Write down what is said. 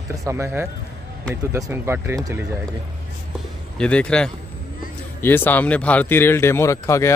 समय है, नहीं तो 10 मिनट बाद ट्रेन चली जाएगी। ये देख रहे हैं, ये सामने भारतीय रेल डेमो रखा गया।